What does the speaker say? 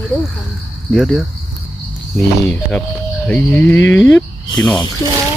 เดี๋ยวเดี๋ยว นี่ครับเฮ้ยพี่น้อง